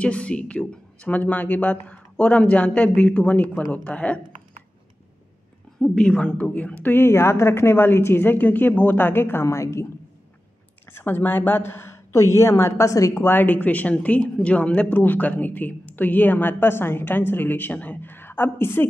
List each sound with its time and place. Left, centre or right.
0.0 s speech: centre
5.8 s speech: centre; by 9.8 s left
10.9 s a woman's voice: left
13.2 s speech: left